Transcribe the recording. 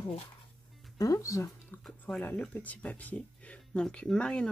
11. Donc, voilà le petit papier. Donc Marine.